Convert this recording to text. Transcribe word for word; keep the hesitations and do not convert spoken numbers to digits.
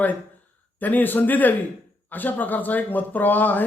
आहेत, त्यांनी संधी द्यावी, अशा प्रकारचा एक मतप्रवाह आहे.